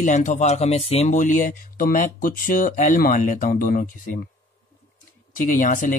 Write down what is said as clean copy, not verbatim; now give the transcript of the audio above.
Length of arc हमें same बोली है, तो मैं कुछ एल मान लेता हूँ दोनों की सेम, ठीक है। यहाँ से।